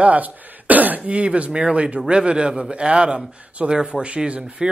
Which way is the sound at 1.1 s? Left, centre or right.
Right.